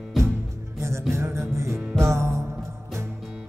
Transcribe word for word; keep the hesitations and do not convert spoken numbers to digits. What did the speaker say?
In the middle of the big bomb.